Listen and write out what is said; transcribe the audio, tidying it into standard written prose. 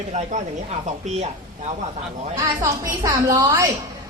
เป็นไรก็อย่างนี้อ่ะ2 ปีอ่ะยาวกว่า300 2 ปี300